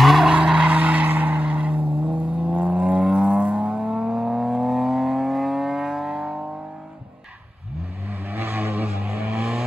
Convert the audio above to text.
(no speech)